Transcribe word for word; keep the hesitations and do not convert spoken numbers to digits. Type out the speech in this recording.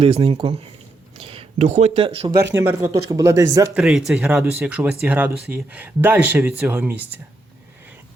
Приблизненько. Доходьте, щоб верхня мертва точка була десь за тридцять градусів, якщо у вас ці градуси є. Далі від цього місця.